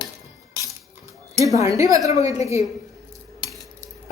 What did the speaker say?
ही भांडी मात्र बघितली की.